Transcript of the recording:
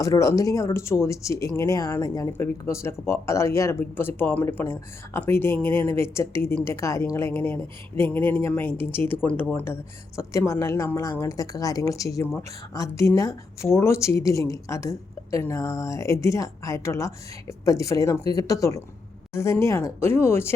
അവരോട് ഒന്നില്ലെങ്കിൽ അവരോട് ചോദിച്ച് എങ്ങനെയാണ് ഞാനിപ്പോൾ ബിഗ് ബോസിലൊക്കെ അതറിയാമല്ലോ ബിഗ് ബോസിൽ പോകാൻ വേണ്ടി പോകണത്. അപ്പോൾ ഇതെങ്ങനെയാണ് വെച്ചിട്ട് ഇതിന്റെ കാര്യങ്ങൾ എങ്ങനെയാണ്, ഇതെങ്ങനെയാണ് ഞാൻ മെയിൻറ്റെയിൻ ചെയ്ത് കൊണ്ടുപോകേണ്ടത്. സത്യം പറഞ്ഞാൽ നമ്മൾ അങ്ങനത്തെയൊക്കെ കാര്യങ്ങൾ ചെയ്യുമ്പോൾ അതിനെ ഫോളോ ചെയ്തില്ലെങ്കിൽ അത് പിന്നെ എതിരായിട്ടുള്ള പ്രതിഫലമേ നമുക്ക് കിട്ടത്തുള്ളൂ. അത് തന്നെയാണ് ഒരു.